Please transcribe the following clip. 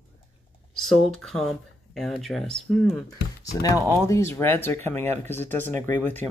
Sold comp address. So now all these reds are coming up because it doesn't agree with